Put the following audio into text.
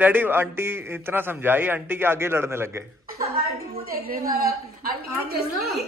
Daddy aunty इतना समझाई, aunty के आगे लड़ने लग गए। आंटी मुंह देख रही हमारा। आंटी।